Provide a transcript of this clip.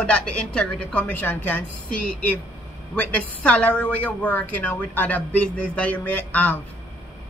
That the Integrity Commission can see if with the salary where you're working and with other business that you may have.